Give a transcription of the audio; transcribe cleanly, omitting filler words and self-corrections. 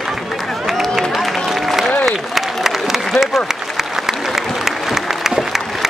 Hey, piece of paper.